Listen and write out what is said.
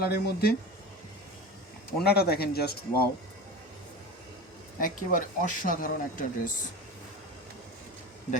কালারের মধ্যে। ওড়নাটা দেখেন, জাস্ট ওয়াও, একেবারে অসাধারণ একটা ড্রেস।